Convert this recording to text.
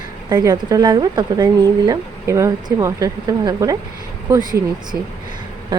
তাই যতটা লাগবে ততটাই নিয়ে দিলাম। এবার হচ্ছে মশলার সাথে ভালো করে কষিয়ে নিচ্ছি।